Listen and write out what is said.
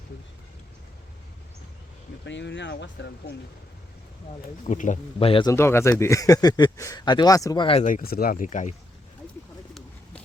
मी पण येऊन येणार वस्त्राला पोहणी. कुठला भैयाचं दोघाच आहे ते. आता वासरू बघायचं आहे कसं झालं काय.